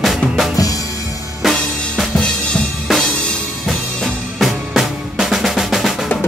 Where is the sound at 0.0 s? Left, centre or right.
Centre.